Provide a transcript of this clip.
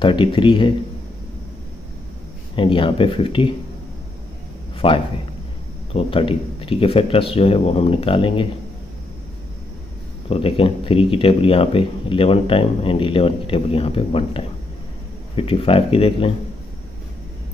33 है एंड यहाँ पे 55 है। तो 33 के फैक्टर्स जो है वो हम निकालेंगे। तो देखें 3 की टेबल यहाँ पे 11 टाइम एंड 11 की टेबल यहाँ पे 1 टाइम। 55 की देख लें।